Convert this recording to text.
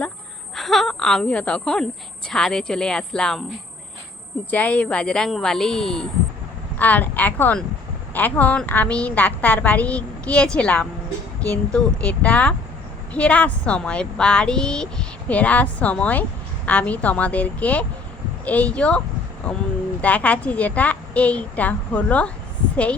আমিও তখন ছাদে চলে আসলাম। জয় বজরংবলী। আর এখন এখন আমি ডাক্তার বাড়ি গিয়েছিলাম, কিন্তু এটা ফেরার সময়, বাড়ি ফেরার সময় আমি তোমাদেরকে এই যে দেখাচ্ছি যেটা, এইটা হলো সেই।